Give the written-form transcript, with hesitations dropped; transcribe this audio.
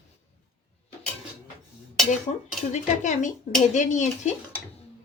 দেখুন, সুজিটাকে আমি ভেজে নিয়েছি।